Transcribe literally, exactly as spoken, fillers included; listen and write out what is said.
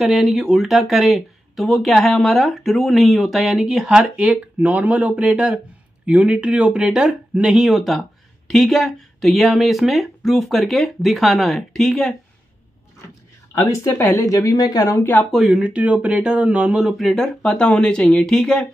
करें यानी कि उल्टा करें तो वो क्या है हमारा ट्रू नहीं होता, यानी कि हर एक normal operator unitary operator नहीं होता, ठीक है। तो ये हमें इसमें प्रूफ करके दिखाना है, ठीक है। अब इससे पहले जब भी मैं कह रहा हूँ कि आपको यूनिटरी ऑपरेटर और नॉर्मल ऑपरेटर पता होने चाहिए, ठीक है।